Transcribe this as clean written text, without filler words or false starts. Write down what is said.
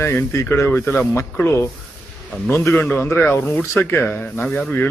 ಹೆಂಡತಿ ಈ ಕಡೆ ಹೋಯ್ತಾಳೆ, ಆ ಮಕ್ಕಳು ನೊಂದ್ಕೊಂಡು, ಅಂದ್ರೆ ಅವ್ರನ್ನ ಹುಡ್ಸಕ್ಕೆ ನಾವ್ ಯಾರು.